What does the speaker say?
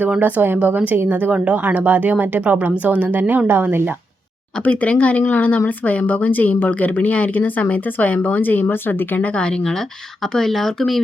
കൊണ്ടോ സ്വയംഭോഗം ചെയ്യുന്നത് കൊണ്ടോ അണുബാധയോ മറ്റ് പ്രോബ്ലംസോ ഒന്നും തന്നെ ഉണ്ടാവുന്നില്ല. അപ്പോൾ ഇത്രയും കാര്യങ്ങളാണ് നമ്മൾ സ്വയംഭോഗം ചെയ്യുമ്പോൾ, ഗർഭിണിയായിരിക്കുന്ന സമയത്ത് സ്വയംഭോഗം ചെയ്യുമ്പോൾ ശ്രദ്ധിക്കേണ്ട കാര്യങ്ങൾ. അപ്പോൾ എല്ലാവർക്കും ഈ